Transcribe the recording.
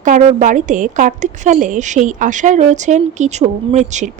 কারোর বাড়িতে কার্তিক ফেলে সেই আশায় রয়েছেন কিছু মৃৎশিল্পী।